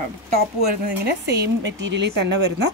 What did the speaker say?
Top വരുന്നത് ഇങ്ങനെ same മെറ്റീരിയലിൽ തന്നെ വരുന്ന.